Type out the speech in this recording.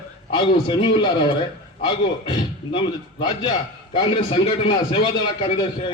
ಹಾಗೂ ಸಮೀವುಲ್ಲಾರವರೇ ಹಾಗೂ ನಮ್ಮ ರಾಜ್ಯ ಕಾಂಗ್ರೆಸ್ ಸಂಘಟನಾ ಸೇವಾದಳ ಕಾರ್ಯದರ್ಶಿ.